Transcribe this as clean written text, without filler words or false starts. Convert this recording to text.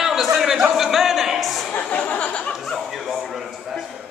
Pound of cinnamon toast with mayonnaise. Let's not forget Rocky Road and Tabasco.